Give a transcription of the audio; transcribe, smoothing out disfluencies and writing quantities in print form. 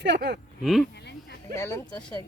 হেলেঞ্চা শাক।